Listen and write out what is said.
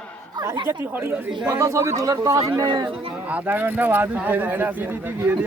কত ছবি তুলার তো আসেন নাই। আধা ঘন্টা বাদ।